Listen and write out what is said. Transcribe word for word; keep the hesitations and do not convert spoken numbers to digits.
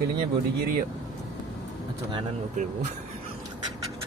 Feelingnya bodi kiri yuk. Ojo nganan mobilmu.